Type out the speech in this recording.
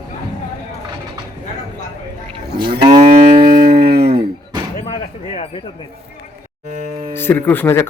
श्रीकृष्णाच्या.